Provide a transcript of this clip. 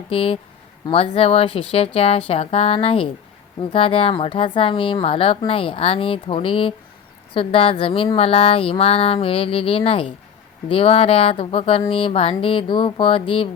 मजजवळ शिष्याच्या शाखा नाहीत. एखाद्या मठाचा मी मालक नाही आणि थोडीसुद्धा जमीन मला इनाम मिळालेली नाही. देव्हाऱ्यात उपकरणे, भांडी, धूप, दीप.